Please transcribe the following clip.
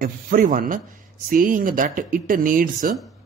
Everyone saying that it needs.